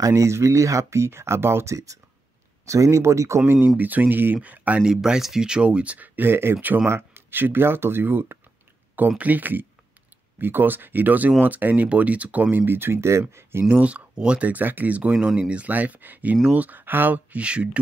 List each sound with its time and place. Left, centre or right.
0.0 s speech: right
3.6 s speech: right
13.7 s speech: centre